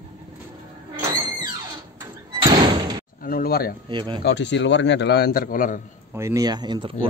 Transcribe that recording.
Anu luar ya. Iya, benar. Kalau di sisi luar ini adalah intercooler. Oh, ini ya intercooler.